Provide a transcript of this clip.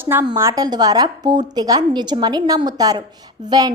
మాటల ద్వారా పూర్తిగా నిజమని నమ్ముతారు.